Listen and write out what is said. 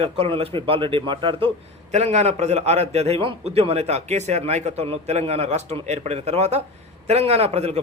కొలను లక్ష్మీ బాలరెడ్డి మాట్లాడుతూ తెలంగాణ ప్రజల ఆరాధ్య దైవం ఉద్యమ నేత కేసీఆర్ నాయకత్వంలో తెలంగాణ రాష్ట్రం ఏర్పడిన తర్వాత తెలంగాణ ప్రజలకు